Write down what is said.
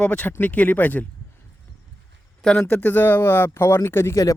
बाबा छाटणी केली पाहिजे. त्यानंतर त्याचं फवारणी कधी केल्या.